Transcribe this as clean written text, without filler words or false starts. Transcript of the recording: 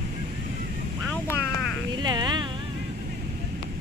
Dadah. Inilah.